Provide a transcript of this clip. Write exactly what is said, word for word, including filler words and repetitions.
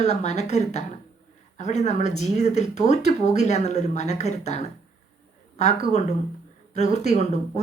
മനക്കരുത്താണ്. അവിടെ നമ്മൾ ജീവിതത്തിൽ തോറ്റു പോകില്ല എന്നുള്ളൊരു മനക്കരുത്താണ്. വാക്കുകൊണ്ടും പ്രവൃത്തി കൊണ്ടും.